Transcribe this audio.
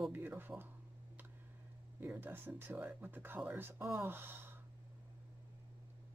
Beautiful iridescent to it with the colors. Oh.